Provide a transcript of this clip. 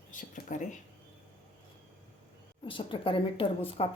अशा प्रकारे मी टरबूज काप.